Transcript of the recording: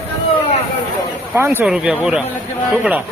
500 રૂપિયા પૂરા ટુકડા.